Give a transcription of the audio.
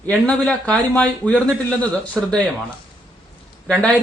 എണ്ണവില കാര്യമായി ഉയർന്നിട്ടില്ലെന്നത് ശ്രദ്ധേയമാണ്.